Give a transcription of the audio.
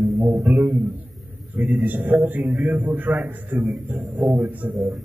More blues. So we did these 14 beautiful tracks 2 weeks, 4 weeks ago.